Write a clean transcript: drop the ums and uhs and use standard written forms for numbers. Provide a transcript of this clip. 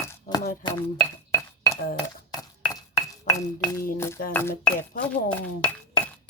เขามาทำ ความดีในการมาแจกผ้าห่ม